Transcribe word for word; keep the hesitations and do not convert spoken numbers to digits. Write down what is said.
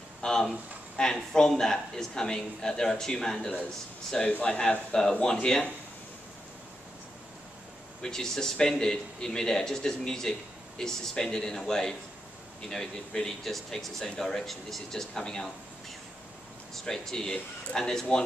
Um, and from that is coming, uh, there are two mandalas. So I have uh, one here, which is suspended in midair, just as music is suspended in a wave. You know, it, it really just takes its own direction. This is just coming out straight to you. And there's one.